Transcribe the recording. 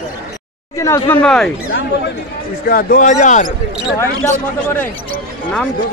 না উসমান ভাই? इसका 2000। নাম?